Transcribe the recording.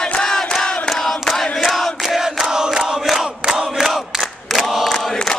แพ้แค่ไม่ยอมใครไม่ยอมเกียรติเราเราไม่ยอมเราไม่ยอม